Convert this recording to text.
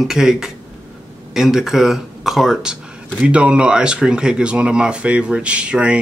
Cake Indica cart. If you don't know, Ice Cream Cake is one of my favorite strains.